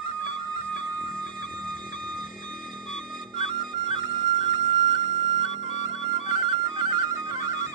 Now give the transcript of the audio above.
(no speech)